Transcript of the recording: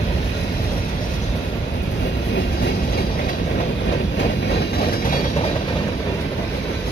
(no speech)